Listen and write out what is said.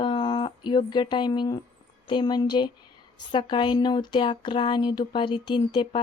योग्य टायमिंग ते म्हणजे सकाळी 9 ते 11 आणि दुपारी 3 ते 5.